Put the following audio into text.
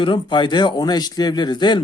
Paydaya 10'a eşitleyebiliriz değil mi?